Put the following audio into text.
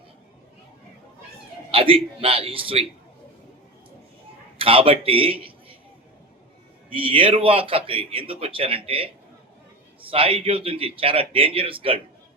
అది నా హిస్టరీ. కాబట్టి ఈ ఏరువాకకి ఎందుకు వచ్చానంటే, సాయి జ్యోతి ఉంది, చాలా డేంజరస్ గర్ల్.